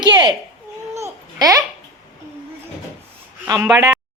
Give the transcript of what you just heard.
କିଏ? ଏ? അമ്പട.